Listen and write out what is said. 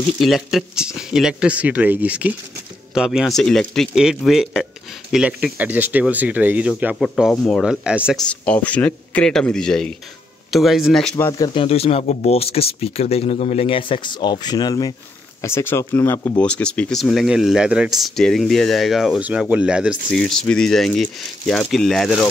Electric seat रहेगी इसकी, तो आप यहाँ से electric 8 way electric adjustable seat रहेगी, जो कि आपको top model SX optional Creta में दी जाएगी। तो गाइज नेक्स्ट बात करते हैं तो इसमें आपको बोस के स्पीकर देखने को मिलेंगे SX optional में। SX optional में आपको बोस के स्पीकर्स मिलेंगे, लेदरेट स्टीयरिंग दिया जाएगा और इसमें आपको लेदर सीट्स भी दी जाएंगी। या आपकी लेदर।